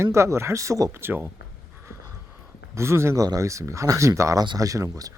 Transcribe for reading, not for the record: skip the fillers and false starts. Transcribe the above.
생각을 할 수가 없죠. 무슨 생각을 하겠습니까? 하나님 다 알아서 하시는 거죠.